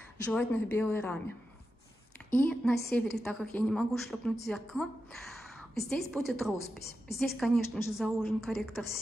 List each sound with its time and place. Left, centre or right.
0.3 s a woman's voice: centre
2.3 s a woman's voice: centre
5.9 s a woman's voice: centre